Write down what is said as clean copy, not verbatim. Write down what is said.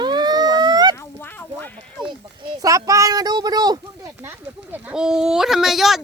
สาปานมาดูมาดู เพิ่งเด็ดนะอย่าเพิ่งเด็ดนะ โอ้ทำไมยอด